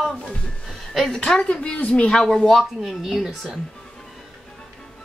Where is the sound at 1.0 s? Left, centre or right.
Centre.